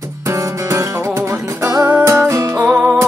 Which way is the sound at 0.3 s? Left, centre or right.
Right.